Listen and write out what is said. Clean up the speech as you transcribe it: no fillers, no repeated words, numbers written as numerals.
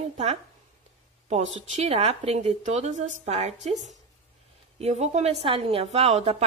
Tá? Posso tirar, prender todas as partes. E eu vou começar a alinhavar, ó, da